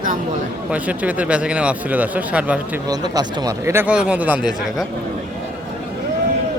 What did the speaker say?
দাম বলে। 65 ভিতরে বেচা কিনা ভাবছিল দর্শক, 60-62 পর্যন্ত কাস্টমার। এটা কত পর্যন্ত দাম দিয়েছে কাকা?